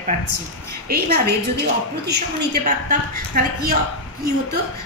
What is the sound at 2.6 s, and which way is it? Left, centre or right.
A woman's voice, right.